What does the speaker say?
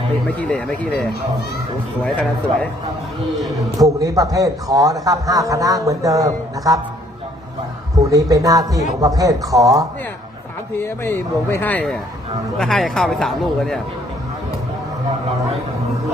ไม่ขี้เหร่ไม่ขี้เหร่ สวยคะแนนสวย พรุ่งนี้ประเภทขอนะครับ5คณะเหมือนเดิมนะครับ พรุ่งนี้เป็นหน้าที่ของประเภทขอ เนี่ยสามทีไม่บวกไม่ให้อะถ้าให้เข้าไปสามลูกแล้วเนี่ย